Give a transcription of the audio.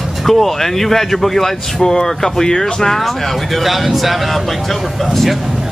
Cool. And you've had your Boogie Lights for a couple years now? We did 2007. Biketoberfest. Yep.